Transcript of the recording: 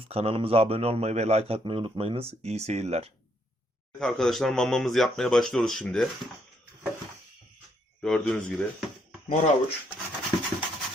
Kanalımıza abone olmayı ve like atmayı unutmayınız. İyi seyirler. Evet arkadaşlar, mamamızı yapmaya başlıyoruz şimdi. Gördüğünüz gibi. Mor havuç.